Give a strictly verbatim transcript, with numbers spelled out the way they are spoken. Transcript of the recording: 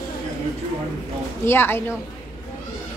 Yeah, they're two hundred dollars. Yeah, I know.